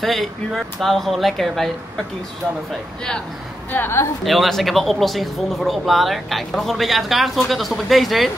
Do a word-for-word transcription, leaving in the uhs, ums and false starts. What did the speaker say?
Twee uur staan we gewoon lekker bij fucking Suzan en Freek. Ja. Ja. Hey jongens, ik heb een oplossing gevonden voor de oplader. Kijk, ik heb hem gewoon een beetje uit elkaar getrokken. Dan stop ik deze erin.